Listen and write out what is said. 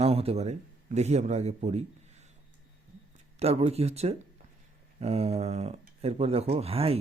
নাও হতে পারে, দেখি আমরা আগে পড়ি। তারপরে কি হচ্ছে? এরপর দেখো, হাই।